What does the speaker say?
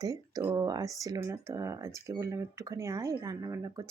তো আসছিল না, তো আজকে বললাম একটুখানি আয়, রান্না বান্না করছি।